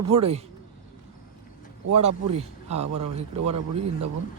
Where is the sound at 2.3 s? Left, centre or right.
Centre.